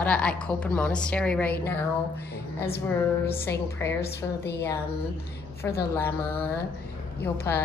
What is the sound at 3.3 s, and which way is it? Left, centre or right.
Speech, centre.